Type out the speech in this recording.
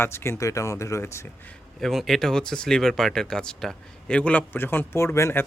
কাজ কিন্তু এটার মধ্যে রয়েছে। এবং এটা হচ্ছে স্লিভের পার্টের কাজটা। এগুলা যখন পরবেন।